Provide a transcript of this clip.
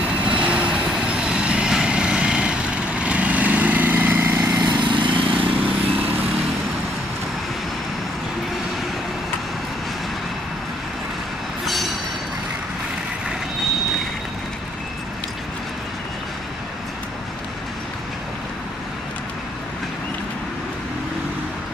(no speech)